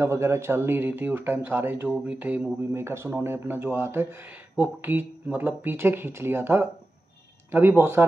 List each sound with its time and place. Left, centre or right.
0.0 s speech: right
2.7 s speech: right